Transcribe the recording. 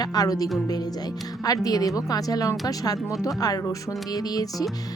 আরও দ্বিগুণ বেড়ে যায়। আর দিয়ে দেবো কাঁচা লঙ্কা স্বাদ মতো, আর রসুন দিয়ে দিয়েছি।